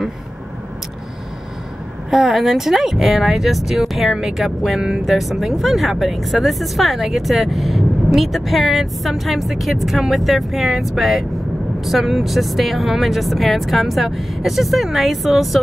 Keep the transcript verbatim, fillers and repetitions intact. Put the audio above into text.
Uh, and then tonight, and I just do hair and makeup when there's something fun happening. So this is fun. I get to meet the parents. Sometimes the kids come with their parents, but some just stay at home and just the parents come. So it's just a nice little social.